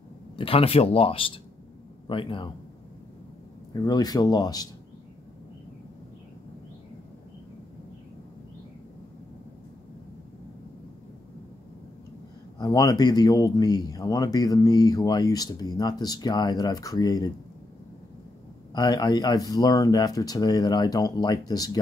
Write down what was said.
I kind of feel lost right now. I really feel lost. I want to be the old me. I want to be the me who I used to be, not this guy that I've created. I've learned after today that I don't like this guy.